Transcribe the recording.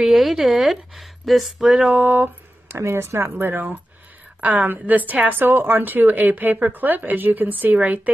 Created this little, I mean it's not little, this tassel onto a paper clip, as you can see right there.